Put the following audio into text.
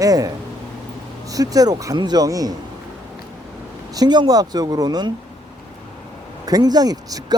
실제로 감정이 신경과학적으로는 굉장히 즉각.